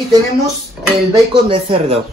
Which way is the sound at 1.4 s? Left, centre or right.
Centre.